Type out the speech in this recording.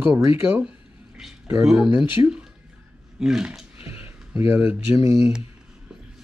Uncle Rico, Gardner Minshew. We got a Jimmy.